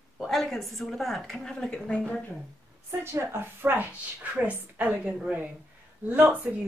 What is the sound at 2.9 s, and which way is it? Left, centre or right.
A woman's voice, right.